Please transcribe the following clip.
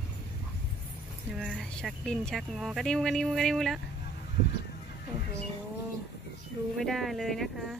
ดูว่าชักดิ้นชักงอกระดิ้วกระดิ้วกระดิ้วแล้ว โอ้โห ดูไม่ได้เลยนะคะ